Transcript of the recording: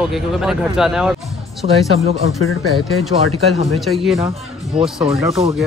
हो गया क्योंकि मैंने घर जाना है। और सो गाइस हम लोग आउटफिटर पे आए थे, जो आर्टिकल हमें चाहिए ना वो सोल्ड आउट हो गया।